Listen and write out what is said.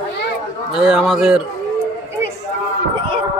এই আমাদের।